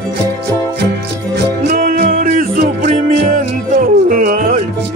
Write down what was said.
Dolor y sufrimiento, ay.